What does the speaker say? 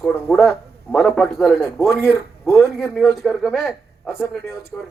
కూడా మన పట్టుదలనే. భువనగిరి నియోజకవర్గమే అసెంబ్లీ నియోజకవర్గం.